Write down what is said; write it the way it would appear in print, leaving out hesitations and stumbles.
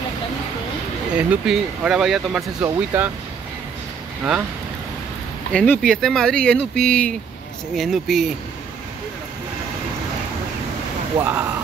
Snoopy ahora vaya a tomarse su agüita. ¿Ah? Snoopy está en Madrid, Snoopy. Sí, Snoopy. Wow.